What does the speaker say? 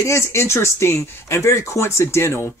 It is interesting and very coincidental.